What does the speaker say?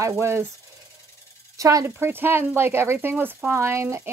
I was trying to pretend like everything was fine.